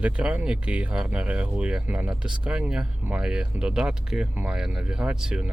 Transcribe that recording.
Екран, який гарно реагує на натискання, має додатки, має навігацію.